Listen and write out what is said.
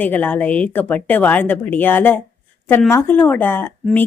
இழுக்கப்பட்டு வாழ்ந்தபடியால தன் மகளோட.